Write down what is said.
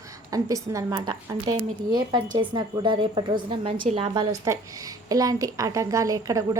అనిపిస్తుంది అనమాట. అంటే మీరు ఏ పని చేసినా కూడా రేపటి రోజున మంచి లాభాలు వస్తాయి. ఎలాంటి ఆటంకాలు ఎక్కడ కూడా.